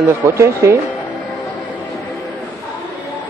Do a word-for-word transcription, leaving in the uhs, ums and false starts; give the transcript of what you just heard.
Los coches, sí.